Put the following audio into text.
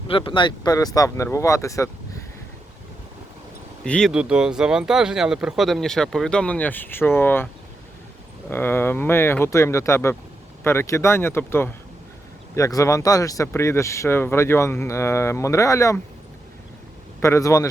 Вже навіть перестав нервуватися. Їду до завантаження, але приходить мені ще повідомлення, що ми готуємо для тебе перекидання, тобто, як завантажишся, приїдеш в район Монреаля, передзвониш.